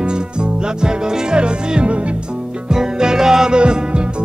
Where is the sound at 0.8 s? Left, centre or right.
Right.